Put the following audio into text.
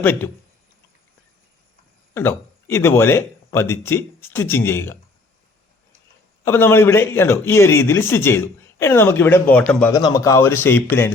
പറ്റും. കണ്ടോ, ഇതുപോലെ പതിച്ച് സ്റ്റിച്ചിങ് ചെയ്യുക. അപ്പോൾ നമ്മളിവിടെ കണ്ടോ ഈ ഒരു രീതിയിൽ സ്റ്റിച്ച് ചെയ്തു. ഇനി നമുക്കിവിടെ ബോട്ടം ഭാഗം നമുക്ക് ആ ഒരു ഷേപ്പിനനുസരിച്ച്.